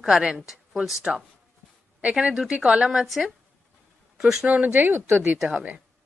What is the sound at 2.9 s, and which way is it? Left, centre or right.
A woman's voice, centre.